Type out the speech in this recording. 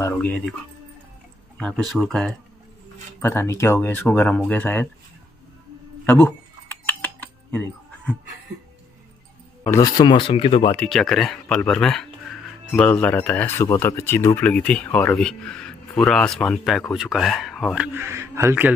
हो गया है। देखो यहाँ पे सूर का है, पता नहीं क्या हो गया इसको, गर्म हो गया शायद। अबू ये देखो। और दोस्तों मौसम की तो बात ही क्या करें, पल भर में बदलता रहता है। सुबह तक अच्छी धूप लगी थी और अभी पूरा आसमान पैक हो चुका है और हल्के।